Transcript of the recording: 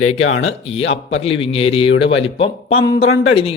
ലേക്കാണ് ഈ upper living ഏരിയയുടെ വലിപ്പം. 12 അടി.